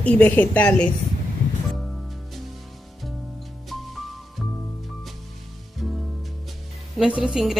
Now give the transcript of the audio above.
Y vegetales. Nuestros ingredientes.